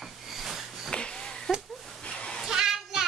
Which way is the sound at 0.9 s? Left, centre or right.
Left.